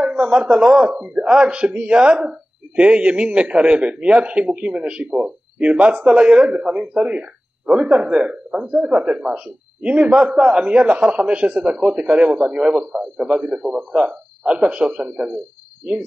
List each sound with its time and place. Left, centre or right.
0.0 s speech: centre